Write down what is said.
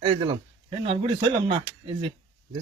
এই দিলাম। এই নরগুড়ি সইলাম না, এই যে।